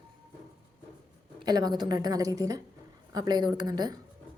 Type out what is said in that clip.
എല്ലാ ഭാഗത്തും റെഡ് നല്ല രീതിയിൽ അപ്ലൈ ചെയ്ത് കൊടുക്കുന്നുണ്ട്.